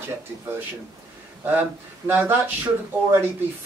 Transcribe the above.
Injected version. Now that should already be